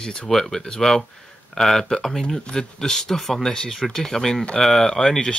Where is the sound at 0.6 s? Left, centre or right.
Centre.